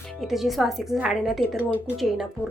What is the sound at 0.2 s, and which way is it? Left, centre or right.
Speech, centre.